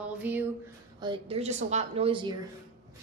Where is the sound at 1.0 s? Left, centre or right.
Centre.